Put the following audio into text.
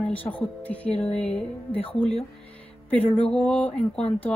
El Sol Justiciero de Julio, pero luego en cuanto